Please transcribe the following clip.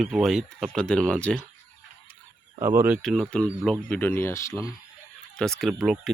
ওয়াহিদ আপনাদের মাঝে আবারও একটি নতুন ব্লগ ভিডিও নিয়ে আসলাম। তো আজকের ব্লগটি।